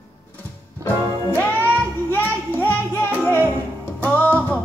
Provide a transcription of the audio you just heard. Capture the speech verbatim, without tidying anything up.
Yeah, yeah, yeah, yeah, yeah. Oh.